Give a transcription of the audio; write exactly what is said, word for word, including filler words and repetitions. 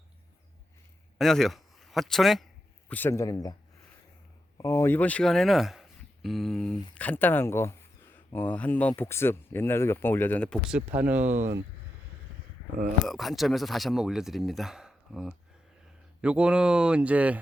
안녕하세요. 화천의 구치점전입니다. 어, 이번 시간에는 음, 간단한 거 어, 한번 복습, 옛날에도 몇 번 올려드렸는데 복습하는 어, 관점에서 다시 한번 올려드립니다. 어, 요거는 이제.